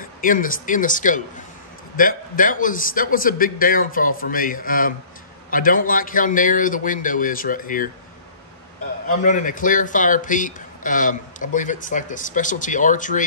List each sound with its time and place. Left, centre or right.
0.0 s a man's voice: centre
9.0 s a man's voice: centre